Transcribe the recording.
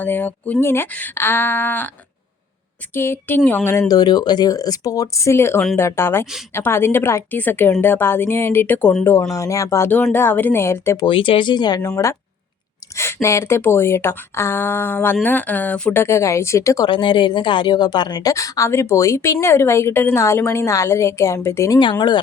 കുഞ്ഞിന് സ്കേറ്റിങ്ങോ അങ്ങനെ എന്തോ ഒരു സ്പോർട്സിൽ ഉണ്ട് കേട്ടോ അവൻ. അപ്പോൾ അതിന്റെ പ്രാക്ടീസൊക്കെ ഉണ്ട്. അപ്പോൾ അതിന് വേണ്ടിയിട്ട് കൊണ്ടുപോകണം അവനെ. അപ്പോൾ അതുകൊണ്ട് അവർ നേരത്തെ പോയി. ചേച്ചിയും ചേട്ടനും കൂടെ നേരത്തെ പോയി കേട്ടോ. വന്ന് ഫുഡൊക്കെ കഴിച്ചിട്ട് കുറേ നേരം ഇരുന്ന് കാര്യമൊക്കെ പറഞ്ഞിട്ട് അവർ പോയി. പിന്നെ ഒരു വൈകിട്ടൊരു 4 മണി 4:30 ആകുമ്പോഴത്തേനും ഞങ്ങളും.